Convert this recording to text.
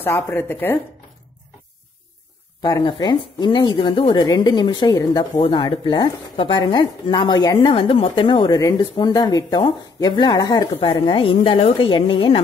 சாப்பிட்றதுக்கு. பாருங்க ஃப்ரெண்ட்ஸ், இன்னும் இது வந்து ஒரு 2 நிமிஷம் இருந்தா போதும் அடுப்புல. இப்ப பாருங்க, நாம எண்ணெய் வந்து மொத்தமே ஒரு 2 ஸ்பூன் தான் விட்டோம். எவ்வளவு அழகா இருக்கு பாருங்க. இந்த அளவுக்கு எண்ணெயே நம்ம